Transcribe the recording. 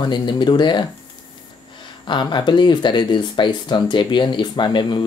One in the middle there. I believe that it is based on Debian, if my memory